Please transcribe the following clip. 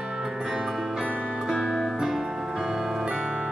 (no speech)